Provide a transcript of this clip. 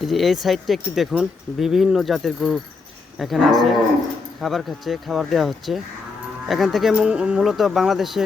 এই যে এই সাইডটা একটু দেখুন, বিভিন্ন জাতের গরু এখানে আছে, খাবার খাচ্ছে, খাবার দেওয়া হচ্ছে। এখান থেকে মূলত বাংলাদেশের।